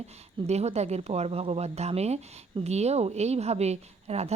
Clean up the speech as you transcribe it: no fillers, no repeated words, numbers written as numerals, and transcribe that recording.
দেহত্যাগের পর ভগবত ধামে গিয়েও এইভাবে রাধা।